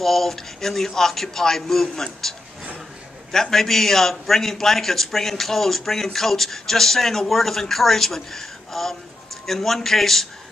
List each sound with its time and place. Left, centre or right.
0.0 s a man's voice: centre